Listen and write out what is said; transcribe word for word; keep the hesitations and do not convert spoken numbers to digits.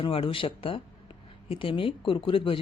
वाढवू शकता. इथे मी कुरकुरीत भजी.